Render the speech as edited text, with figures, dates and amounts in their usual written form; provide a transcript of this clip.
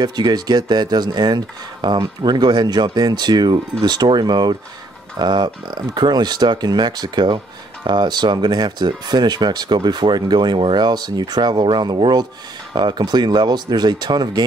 You guys get that, doesn't end. We're going to go ahead and jump into the story mode. I'm currently stuck in Mexico, so I'm going to have to finish Mexico before I can go anywhere else. And you travel around the world completing levels. There's a ton of games.